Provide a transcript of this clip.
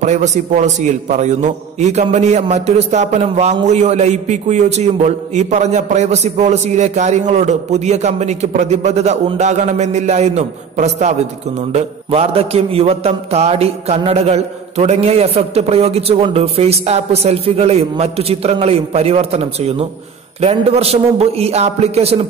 Privacy പോളിസിയിൽ പറയുന്നു. ഈ കമ്പനിയെ മറ്റൊരു സ്ഥാപനം വാങ്ങുകയോ ലയിപ്പിക്കുകയോ ചെയ്യുമ്പോൾ ഈ പറഞ്ഞ പ്രൈവസി പോളിസിയിലെ കാര്യങ്ങളോട് പുതിയ കമ്പനിക്ക് പ്രതിബദ്ധത ഉണ്ടാകണമെന്നില്ല എന്നും പ്രസ്താവിക്കുന്നുണ്ട്. വാർദ്ധക്യം, യുവത്വം, താടി, കണ്ണടകൾ തുടങ്ങിയ എഫക്ട് പ്രയോഗിച്ചുകൊണ്ട് ഫേസ് ആപ്പ് സെൽഫികളെയും മറ്റു ചിത്രങ്ങളെയും പരിവർത്തനം ചെയ്യുന്നു. 2 വർഷം മുമ്പ് ഈ ആപ്ലിക്കേഷൻ